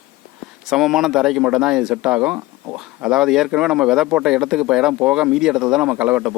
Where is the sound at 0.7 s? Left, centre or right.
Centre.